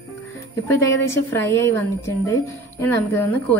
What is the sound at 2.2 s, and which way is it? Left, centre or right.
Speech, centre.